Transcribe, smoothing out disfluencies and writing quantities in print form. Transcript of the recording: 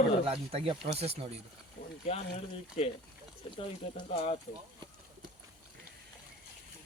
ಅದನ್ನ ತೆಗಿಯೋ ಪ್ರೋಸೆಸ್ ನೋಡಿ ಇದು. ಒಂದು ಕ್ಯಾನ್ ಹಿಡಿದು ಇಟ್ಟೆ, ತನಕ ಆತು.